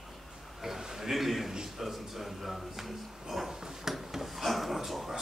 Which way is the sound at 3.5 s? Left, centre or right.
Centre.